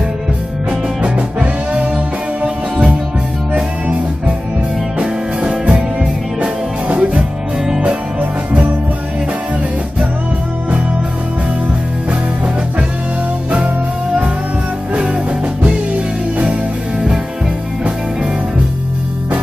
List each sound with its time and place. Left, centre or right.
0.7 s music: right
5.0 s music: right
6.4 s music: right